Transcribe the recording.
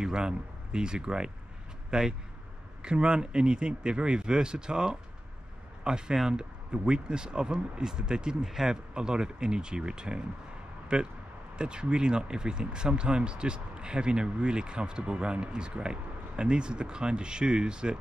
Run. These are great. They can run anything. They're very versatile. I found the weakness of them is that they didn't have a lot of energy return, but that's really not everything. Sometimes just having a really comfortable run is great. And these are the kind of shoes that